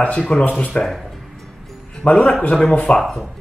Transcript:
Col nostro stand. Ma allora cosa abbiamo fatto?